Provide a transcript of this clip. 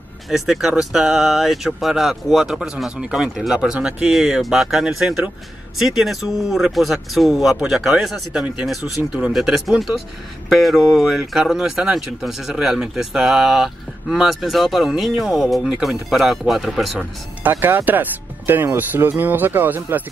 Este carro está hecho para 4 personas únicamente. La persona que va acá en el centro sí tiene su apoyacabezas y también tiene su cinturón de 3 puntos, pero el carro no es tan ancho, entonces realmente está más pensado para un niño o únicamente para 4 personas. Acá atrás tenemos los mismos acabados en plástico.